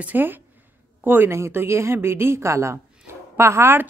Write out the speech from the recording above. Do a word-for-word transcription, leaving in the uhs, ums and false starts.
से कोई नहीं, तो ये है बी डी काला। पहाड़।